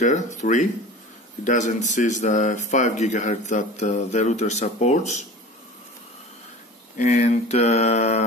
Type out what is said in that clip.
3. It doesn't see the 5 GHz that the router supports. And